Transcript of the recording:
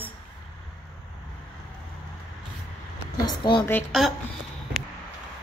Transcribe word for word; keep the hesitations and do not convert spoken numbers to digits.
Let's go on back up.